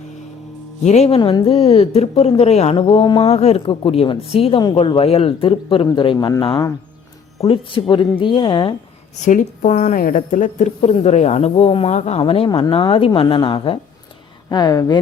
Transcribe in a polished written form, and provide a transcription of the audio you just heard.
இறைவன் திருப்பெருந்துறை அனுபவமாக இருக்கக்கூடியவன். சீதங்கொள் வயல் திருப்பெருந்துறை மன்னா, குளிர்ச்சி பொருந்திய செழிப்பான இடத்துல திருப்பெருந்துறை அனுபவமாக அவனே மன்னாதி மன்னனாக.